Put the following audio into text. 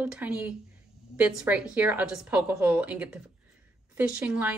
Tiny bits right here. I'll just poke a hole and get the fishing line.